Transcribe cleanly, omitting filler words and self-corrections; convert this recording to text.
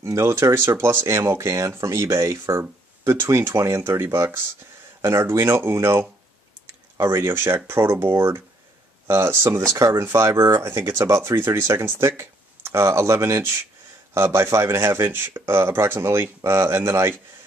Military surplus ammo can from eBay for between 20 and 30 bucks, an Arduino Uno, a Radio Shack protoboard, some of this carbon fiber. I think it's about 3/32 thick, 11 inch by 5.5 inch approximately, and then I